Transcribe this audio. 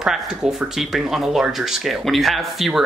Practical for keeping on a larger scale. When you have fewer